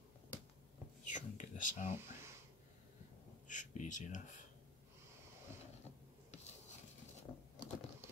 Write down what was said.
Let's try and get this out. Should be easy enough.